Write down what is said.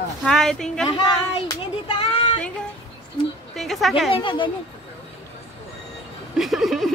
Hi, tingin ka dito. Hi! Hindi ta! Tingin ka. Tingin ka sa akin. Ganyan ka, ganyan.